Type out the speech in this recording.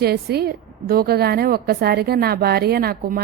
చేసి దూకగానే ఒక్కసారిగా నా భార్య, నా కుమారుడు.